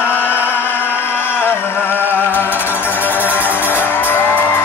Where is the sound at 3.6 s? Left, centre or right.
Left.